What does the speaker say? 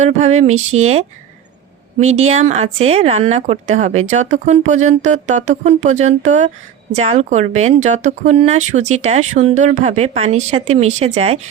সুন্দরভাবে মিশিয়ে মিডিয়াম আঁচে রান্না করতে হবে। ততক্ষণ পর্যন্ত জাল করবেন যতক্ষণ না সুজিটা সুন্দরভাবে পানির সাথে মিশে যায়।